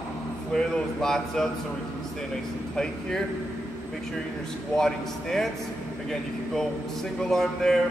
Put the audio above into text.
Flare those lats out so we can stay nice and tight here. Make sure you're in your squatting stance. Again, you can go single arm there.